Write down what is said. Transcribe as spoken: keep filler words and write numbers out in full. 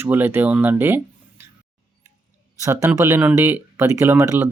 అయితే ఉందండి. సత్తెనపల్లి నుండి పది కిలోమీటర్ల.